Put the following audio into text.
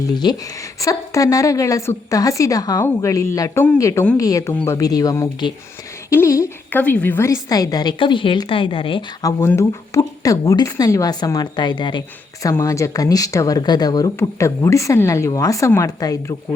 ಸತ್ತ ನರಗಳ ಸುತ್ತ ಹಸಿದ ಹಾವುಗಳಿಲ್ಲ, ಟೊಂಗೆ ಟೊಂಗೆಯ ತುಂಬ ಬಿರಿವ ಮೊಗ್ಗೆ. ಇಲ್ಲಿ ಕವಿ ವಿವರಿಸ್ತಾ ಇದ್ದಾರೆ, ಕವಿ ಹೇಳ್ತಾ ಇದ್ದಾರೆ, ಆ ಒಂದು ಪುಟ್ಟ ಗುಡಿಸಿನಲ್ಲಿ ವಾಸ ಮಾಡ್ತಾ ಇದ್ದಾರೆ. ಸಮಾಜ ಕನಿಷ್ಠ ವರ್ಗದವರು ಪುಟ್ಟ ಗುಡಿಸಲಿನಲ್ಲಿ ವಾಸ ಮಾಡ್ತಾ ಇದ್ರು.